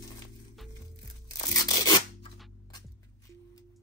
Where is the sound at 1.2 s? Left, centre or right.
Centre.